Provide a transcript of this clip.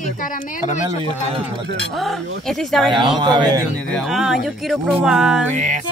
Caramelo y chocolate. Ese está bien rico. Ah, yo quiero probar.